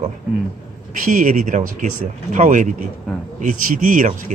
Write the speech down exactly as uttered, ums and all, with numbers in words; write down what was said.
거. 음. 피엘이디라고 적혀 있어요. Power LED. 음. 에이치디라고 적혀.